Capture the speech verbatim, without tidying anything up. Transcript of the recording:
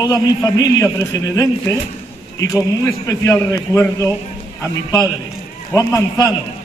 Toda mi familia fregenedense y con un especial recuerdo a mi padre, Juan Manzano.